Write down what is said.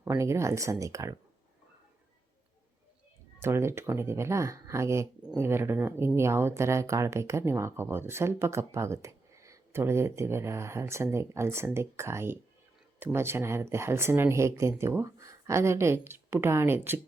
ಒಣಗಿರೋ ಅಲಸಂದೆ ಕಾಳು ತೊಳೆದಿಟ್ಕೊಂಡಿದ್ದೀವಲ್ಲ, ಹಾಗೆ ಇವೆರಡೂ. ಇನ್ನು ಯಾವ ಥರ ಕಾಳು ಬೇಕಾದ್ರೆ ನೀವು ಹಾಕೋಬೋದು. ಸ್ವಲ್ಪ ಕಪ್ಪಾಗುತ್ತೆ. ತೊಳೆದಿರ್ತೀವಲ್ಲ ಅಲಸಂದೆ ಕಾಯಿ ತುಂಬ ಚೆನ್ನಾಗಿರುತ್ತೆ. ಹಲಸಿನ ಹಣ್ಣು ಹೇಗೆ ತಿಂತೀವೋ ಅದರಲ್ಲಿ ಪುಟಾಣಿ ಚಿಕ್ಕ.